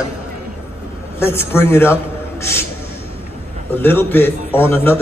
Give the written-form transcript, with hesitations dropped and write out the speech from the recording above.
Let's bring it up a little bit on another.